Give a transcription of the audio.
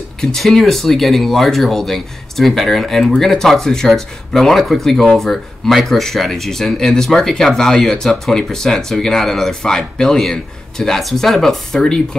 Continuously getting larger holding is doing better. And we're going to talk to the charts, but I want to quickly go over MicroStrategies. And this market cap value, it's up 20%, so we can add another 5 billion to that. So it's at about 30.